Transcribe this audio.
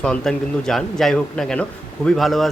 সন্তান কিন্তু যান, যাই হোক না কেন খুবই ভালোবাসে।